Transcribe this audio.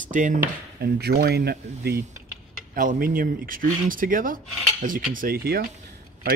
Extend and join the aluminium extrusions together, as you can see here.